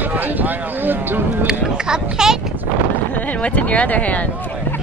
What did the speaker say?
Cupcake. And what's in your other hand?